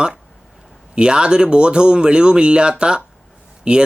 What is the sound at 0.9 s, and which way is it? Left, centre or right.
Speech, centre.